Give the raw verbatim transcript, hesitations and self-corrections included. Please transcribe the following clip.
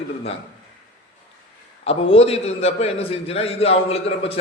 இருந்தாங்க. அப்போ ஓதிட்டு இருந்தப்ப என்ன செஞ்சுன்னா, இது அவங்களுக்கு ரொம்ப.